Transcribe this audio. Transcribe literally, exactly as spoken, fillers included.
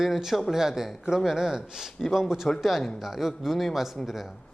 우리는 취업을 해야 돼. 그러면은 이 방법 절대 아닙니다. 이거 누누이 말씀드려요.